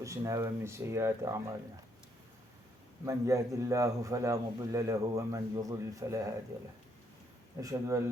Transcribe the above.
أنفسنا ve min seyyiati a'malina. Men yehdihillahu fela mudille lehu ve men yudlil fela hadiye leh. Eşhedü en